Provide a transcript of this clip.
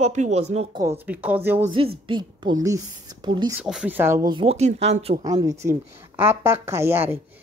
Puppy was not caught because there was this big police officer that was working hand to hand with him, Abba Kayari.